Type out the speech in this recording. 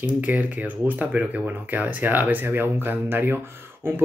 Skincare que os gusta, pero que bueno, que a ver si había algún calendario un poco.